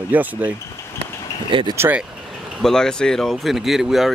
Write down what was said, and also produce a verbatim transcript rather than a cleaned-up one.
Yesterday at the track. But like I said, uh, we finna get it. We already.